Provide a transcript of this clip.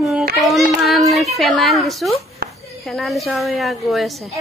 অকণমান ফেনাইল দিছোঁ, ফেনাইল দিছোঁ আৰু এয়া গৈ আছে।